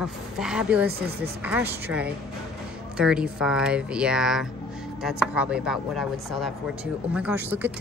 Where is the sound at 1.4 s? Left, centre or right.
Centre.